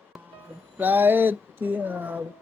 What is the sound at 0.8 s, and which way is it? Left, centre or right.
Speech, right.